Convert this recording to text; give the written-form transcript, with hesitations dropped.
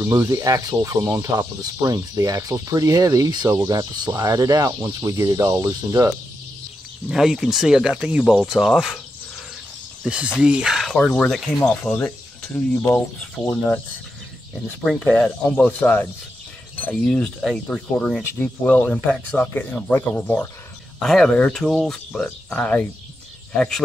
Remove the axle from on top of the springs. The axle's pretty heavy, so we're gonna have to slide it out once we get it all loosened up. Now you can see I got the U-bolts off. This is the hardware that came off of it. 2 U-bolts, 4 nuts, and the spring pad on both sides. I used a 3/4 inch deep well impact socket and a breakover bar. I have air tools, but I actually